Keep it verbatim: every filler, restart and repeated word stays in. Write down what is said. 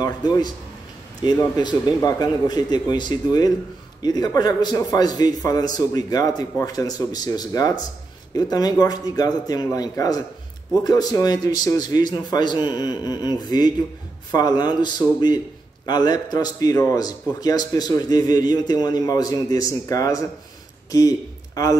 Nós dois. Ele é uma pessoa bem bacana, gostei de ter conhecido ele. E eu digo, rapaz, já que o senhor faz vídeo falando sobre gato e postando sobre seus gatos, eu também gosto de gato, eu tenho um lá em casa. Por que o senhor, entre os seus vídeos, não faz um, um, um vídeo falando sobre a leptospirose? Porque as pessoas deveriam ter um animalzinho desse em casa, que a